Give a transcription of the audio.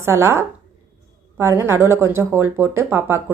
மசாலா பாருங்கள், நடுவில் கொஞ்சம் ஹோல் போட்டு பாப்பாவுக்கு.